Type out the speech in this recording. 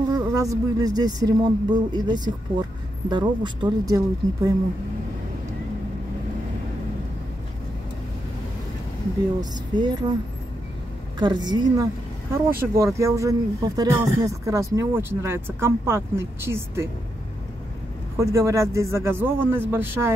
Раз были здесь, ремонт был, и до сих пор дорогу, что ли, делают, не пойму. Биосфера, корзина. Хороший город, я уже повторялась несколько раз, мне очень нравится. Компактный, чистый. Хоть говорят, здесь загазованность большая.